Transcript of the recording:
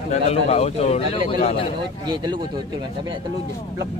Nek telu gak ucul. Tapi nek telu nggih telu kudu ucul, Mas. Tapi nek telu jeplek.